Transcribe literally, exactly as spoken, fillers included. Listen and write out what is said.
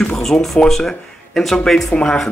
Super gezond voor ze. En het is ook beter voor mijn haar.